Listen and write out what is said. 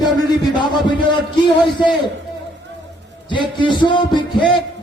PWD বিভাগৰ ভিতৰত কি হৈছে যে কিছু বিশেষ।